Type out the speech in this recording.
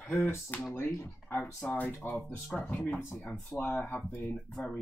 Personally, outside of the scrap community and Flair, have been very